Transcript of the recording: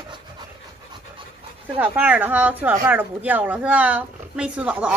吃饱饭了哈，吃饱饭都不叫了是吧？没吃饱都。